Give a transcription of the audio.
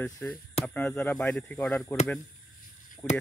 রয়েছে। আপনারা যারা বাইরে থেকে অর্ডার করবেন, কুরিয়ার।